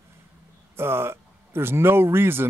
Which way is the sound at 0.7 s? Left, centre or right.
Right.